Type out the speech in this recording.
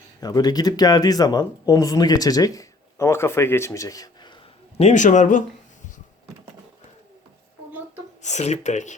Ya böyle gidip geldiği zaman omzunu geçecek ama kafayı geçmeyecek. Neymiş Ömer bu? Unuttum. Sleep bag.